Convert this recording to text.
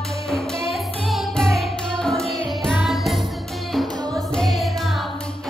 कैसे बैठो रे आलस में तो से राम।